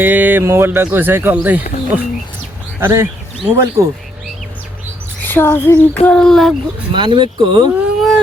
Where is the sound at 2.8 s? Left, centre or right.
Right.